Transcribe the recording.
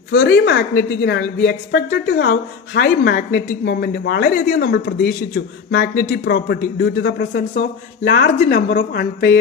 Ferri മാഗ്നറ്റിക്കിനാണ് we expected to have high magnetic moment. വളരെയധികം നമ്മൾ പ്രതീക്ഷിച്ചു magnetic property due to the presence of large number of unpaired.